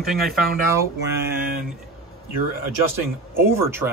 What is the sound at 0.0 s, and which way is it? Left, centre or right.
Speech, centre.